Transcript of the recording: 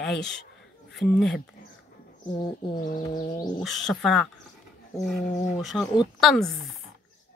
عايش في النهب والشفره والطنز.